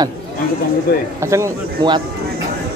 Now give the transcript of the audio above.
Angkup-angkupe. Ajeng muat.